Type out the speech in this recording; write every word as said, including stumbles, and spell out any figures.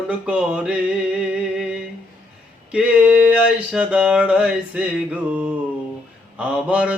করে, কে আইসা দাঁড়াইছে গো আমার।